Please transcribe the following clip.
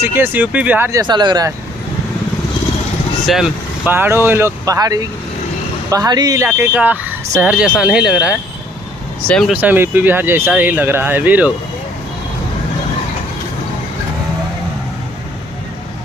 Rishikesh UP Bihar जैसा लग रहा है, सेम। पहाड़ों लोग पहाड़ी इलाके का शहर जैसा नहीं लग रहा है, same to same UP Bihar जैसा ही लग रहा है वीरो।